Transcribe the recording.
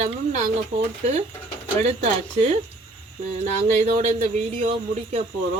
நாங்கள் போட்டு எடுத்தாச்சு. நாங்கள் இதோட இந்த வீடியோ முடிக்க போகிறோம்.